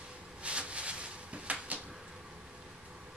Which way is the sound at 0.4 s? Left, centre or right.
Right.